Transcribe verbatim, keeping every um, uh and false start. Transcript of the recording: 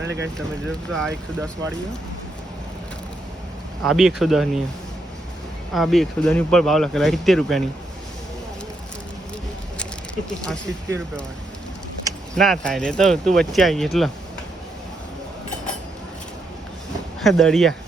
એટલે ગાઈસ, તમે જોશો તો આ એકસો દસ વાળી છે, આ બી એકસો દસની છે, આ બી એકસો દસની ઉપર ભાવ લખેલા સિત્તેર રૂપિયાની, આ સિત્તેર રૂપિયા વાળી. ના થાય રે, તો તું વચ્ચે આવી એટલે દરિયા.